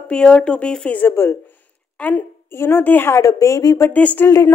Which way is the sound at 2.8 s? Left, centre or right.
Left.